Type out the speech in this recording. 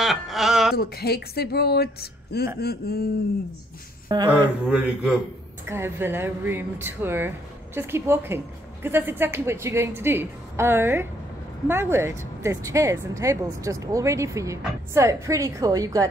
Little cakes they brought. That's really good. Skyvilla room tour. Just keep walking, because that's exactly what you're going to do. Oh my word, there's chairs and tables just all ready for you. So pretty cool. You've got